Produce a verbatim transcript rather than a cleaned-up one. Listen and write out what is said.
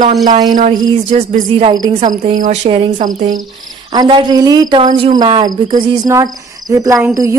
Online or he's just busy writing something or sharing something, and that really turns you mad because he's not replying to you.